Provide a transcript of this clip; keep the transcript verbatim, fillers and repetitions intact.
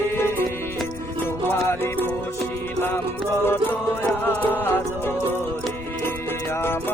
তোমারে পুষিলাম কত আদরে। আমার।